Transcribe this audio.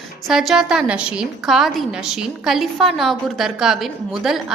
சஜாதா நஷீன், khadi நஷீன், Khalifa Nagore தர்காவின் முதல்